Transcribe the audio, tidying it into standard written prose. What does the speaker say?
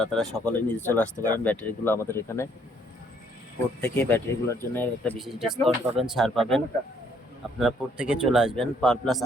তারা সকলে নিজে চলে আসতে পারেন। ব্যাটারিগুলো আমাদের এখানে প্রত্যেকে ব্যাটারিগুলোর জন্য একটা বিশেষ ডিসকাউন্ট পাবেন, ছাড় পাবেন। আপনারা প্রত্যেকে চলে আসবেন। Power plus.